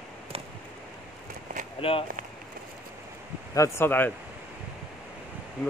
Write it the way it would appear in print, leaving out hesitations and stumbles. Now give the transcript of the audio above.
على هذا الصدع هذا. كما.